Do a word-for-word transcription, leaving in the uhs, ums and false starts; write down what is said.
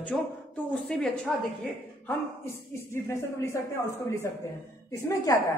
बच्चों, तो उससे भी अच्छा देखिए हम इस इस डिफिनेशन को भी लिख सकते हैं और उसको भी लिख सकते हैं। इसमें क्या क्या है?